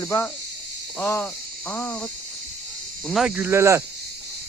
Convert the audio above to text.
Galiba. Aa, bak. Bunlar gülleler.